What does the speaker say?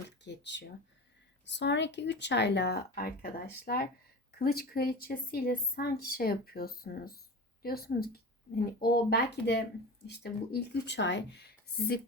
Geçiyor. Sonraki 3 ayla arkadaşlar Kılıç Kraliçesi ile sanki şey yapıyorsunuz. Diyorsunuz ki hani o belki de işte bu ilk 3 ay sizi